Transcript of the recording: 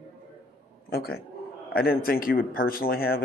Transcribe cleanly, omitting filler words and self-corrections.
Okay. I didn't think you would personally have